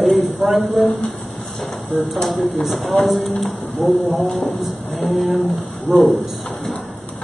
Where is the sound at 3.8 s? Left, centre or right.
Left.